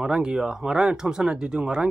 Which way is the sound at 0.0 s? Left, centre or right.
Centre.